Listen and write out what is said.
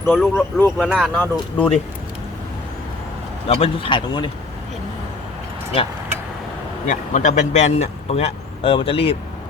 โดนลูกระนาดเนาะดูดิ เดี๋ยวไปถ่ายตรงนู้นดิ เห็น เนี่ย มันจะแบนๆเนี่ยตรงเนี้ยเออมันจะรีบ